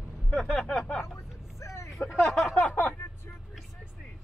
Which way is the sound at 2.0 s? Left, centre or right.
Left.